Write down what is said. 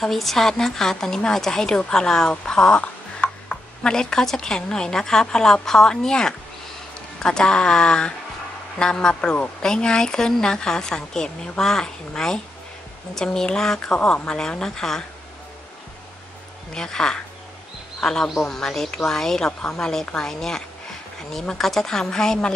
วิชาตินะคะ ตอนนี้แม่ออยจะให้ดูพอเราเพาะ เมล็ดเขาจะแข็งหน่อยนะคะ พอเราเพาะเนี่ย ก็จะ นำมาปลูกได้ง่ายขึ้นนะคะ สังเกตไหมว่าเห็นไหม มันจะมีรากเขาออกมาแล้วนะคะ เนี่ยค่ะ พอเราบ่มเมล็ดไว้ เราเพาะเมล็ดไว้เนี่ย อันนี้มันก็จะทำให้เม